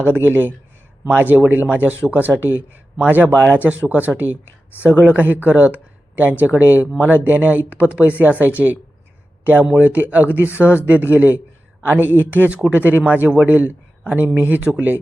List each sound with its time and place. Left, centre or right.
0.0 s speech: right
4.7 s speech: left
4.9 s a man's voice: centre